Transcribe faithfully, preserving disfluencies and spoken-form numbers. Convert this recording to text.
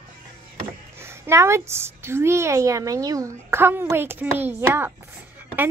Now it's three A M and you come wake me up. And